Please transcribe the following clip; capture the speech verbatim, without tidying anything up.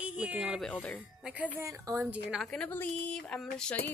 Looking a little bit older. My cousin, O M G, you're not gonna believe. I'm gonna show you.